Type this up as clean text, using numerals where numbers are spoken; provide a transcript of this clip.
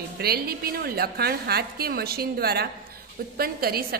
Braille લિપિનું લખાણ હાથ કે મશીન દ્વારા ઉત્પન્ન કરી શકાય.